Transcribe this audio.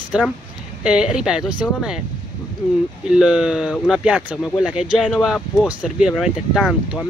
Ripeto, secondo me una piazza come quella che è Genova può servire veramente tanto a